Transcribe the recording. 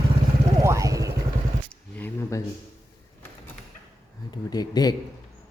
โอ้ย ย้ายมาเบิ่ง มาดูเด็กๆ